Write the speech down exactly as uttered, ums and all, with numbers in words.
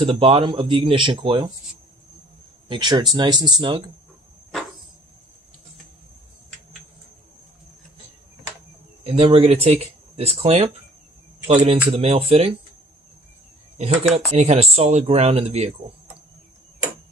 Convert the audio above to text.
To the bottom of the ignition coil. Make sure it's nice and snug. And then we're gonna take this clamp, plug it into the male fitting, and hook it up to any kind of solid ground in the vehicle.